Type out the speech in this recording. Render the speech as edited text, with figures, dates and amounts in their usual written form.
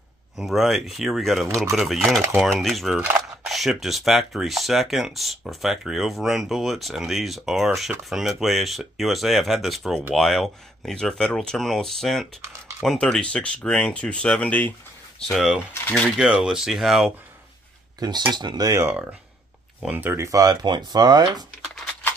All right, here we got a little bit of a unicorn. These were shipped as factory seconds or factory overrun bullets, and these are shipped from MidwayUSA. I've had this for a while. These are Federal Terminal Ascent, 136 grain, 270. So here we go. Let's see how consistent they are. 135.5.